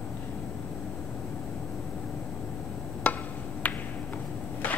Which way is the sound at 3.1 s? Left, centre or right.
Left.